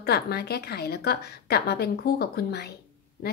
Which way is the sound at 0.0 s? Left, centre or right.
Left.